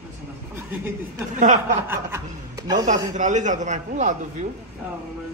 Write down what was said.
Não tá centralizado, mas pro lado, viu? Calma, mas.